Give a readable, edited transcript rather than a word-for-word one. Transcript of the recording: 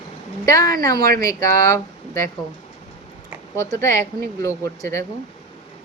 ডান আমার মেকআপ। দেখো কতটা এখনই গ্লো করছে, দেখো।